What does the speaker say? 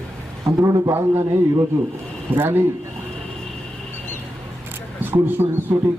అందులోని భాగంగానే ఈరోజు rally school students తోటి.